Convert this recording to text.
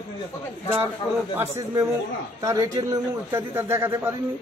যার কোনো purchase memo, তার রেটের মেমো ইত্যাদি তার দেখাতে পারেনি।